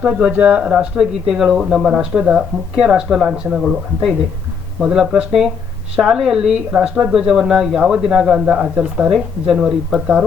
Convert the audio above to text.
ರಾಷ್ಟ್ರಧ್ವಜ, ರಾಷ್ಟ್ರಗೀತೆಗಳು ನಮ್ಮ ರಾಷ್ಟ್ರದ ಮುಖ್ಯ ರಾಷ್ಟ್ರ ಲಾಂಛನಗಳು ಅಂತ ಇದೆ. ಮೊದಲ ಪ್ರಶ್ನೆ, ಶಾಲೆಯಲ್ಲಿ ರಾಷ್ಟ್ರಧ್ವಜವನ್ನು ಯಾವ ದಿನಗಳಿಂದ ಆಚರಿಸ್ತಾರೆ? ಜನವರಿ 26.